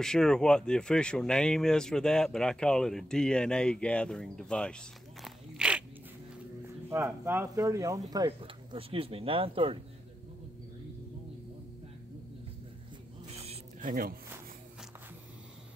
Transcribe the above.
Sure what the official name is for that, but I call it a DNA gathering device. All right, 5:30 on the paper. Or excuse me, 9:30. Hang on.